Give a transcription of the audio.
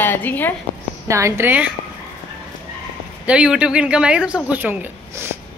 जी हैं, डांट रहे हैं। जब यूट्यूब की इनकम आएगी तब सब खुश होंगे।